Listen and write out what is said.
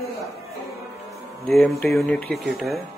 ये MT unit की kit है।